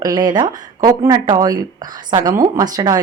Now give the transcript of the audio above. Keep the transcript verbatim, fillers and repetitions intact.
లేదా coconut oil సగము, mustard oil.